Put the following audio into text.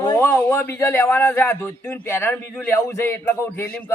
ઓવો ઓવો, બીજો લેવાના છે. આ ધોત્યું ને પહેરણ બીજું લેવું છે એટલે કહું ઠેલીમાં.